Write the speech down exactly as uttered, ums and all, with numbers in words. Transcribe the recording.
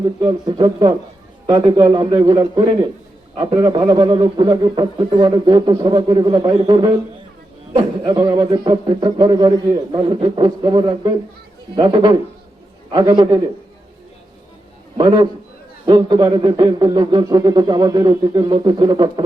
দল, কৃষক দল, তাদের দল আমরা এগুলো করিনি। আপনারা ভালো ভালো লোকগুলাকে প্রত্যেকটা ওয়ার্ডে যৌথ সভা করে এগুলো বাইর করবেন এবং আমাদের প্রত্যেকটা ঘরে ঘরে গিয়ে মানুষের খোঁজ খবর রাখবেন, যাতে করে আগামী দিনে মানুষ বলতে পারে যে বিএনপির লোকজন সুখে দুঃখে আমাদের অতীতের মতো ছিল, বর্তমান।